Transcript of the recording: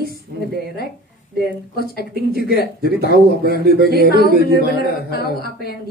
Ngedirect, dan coach acting juga. Jadi tahu apa yang dipengenin Jadi tahu kayak gimana. bener-bener tahu apa yang.